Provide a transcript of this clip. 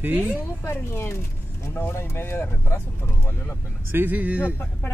Sí. Súper bien. Una hora y media de retraso, pero valió la pena. Sí.